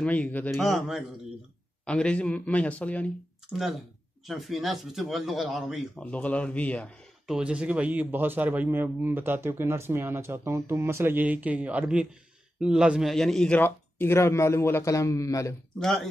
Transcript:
ما يقدر. ما يقدر يجيبها. अंग्रेजी ما يحصل يعني؟ لا لا، عشان في ناس بتبغى اللغة العربية. اللغة العربية۔ तो जैसे कि भाई बहुत सारे भाई मैं बताते हो कि नर्स में आना चाहता हूँ, तो मसला ये है कि अरबी लाजिम है, यानी इकरा मालूम वाला कलाम मालूम। لا.